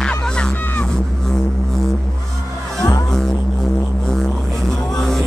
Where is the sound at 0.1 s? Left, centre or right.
Centre.